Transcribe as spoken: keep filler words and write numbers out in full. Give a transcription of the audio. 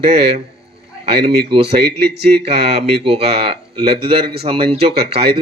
అంటే ఆయన మీకు సైట్లు ఇచ్చి కా- మీకు ఒక లబ్ధిదారుకి సంబంధించి ఒక కాగితం.